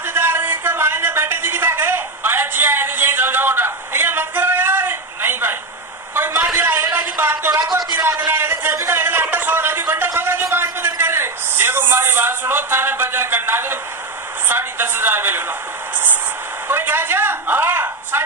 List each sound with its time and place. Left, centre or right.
0.0 s a sound: right
14.5 s a woman's voice: right
16.6 s speech: right